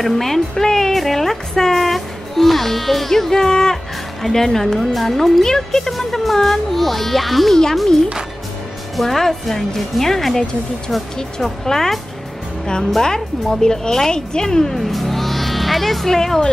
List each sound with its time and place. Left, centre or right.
0.0 s speech: centre
5.9 s speech: centre
9.0 s speech: centre
14.8 s speech: centre